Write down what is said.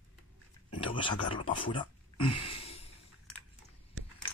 Tengo que sacarlo para afuera.